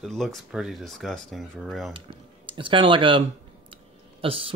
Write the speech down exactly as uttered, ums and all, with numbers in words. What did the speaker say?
It looks pretty disgusting for real. It's kind of like a, a sweet.